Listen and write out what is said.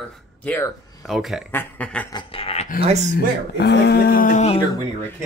Here. Okay. I swear, it's like licking the beater when you're a kid.